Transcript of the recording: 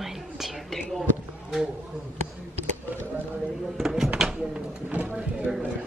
1, 2, 3.